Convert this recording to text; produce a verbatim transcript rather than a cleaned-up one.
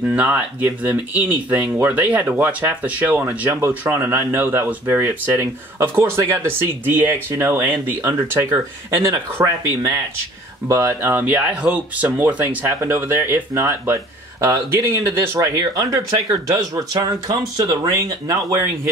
Not give them anything where they had to watch half the show on a Jumbotron, and I know that was very upsetting. Of course, they got to see D X, you know, and The Undertaker, and then a crappy match. But, um, yeah, I hope some more things happened over there. If not, but uh, getting into this right here, Undertaker does return, comes to the ring, not wearing his